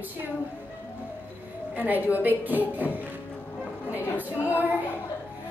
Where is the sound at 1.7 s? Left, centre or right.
Right.